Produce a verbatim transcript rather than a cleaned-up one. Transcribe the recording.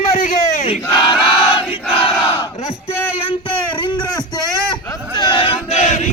ಮರಿಗೆ ರಸ್ತೆಯಂತೆ ರಿಂಗ್ ರಸ್ತೆ.